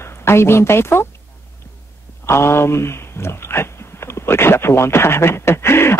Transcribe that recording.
Are you being faithful? No. Except for one time.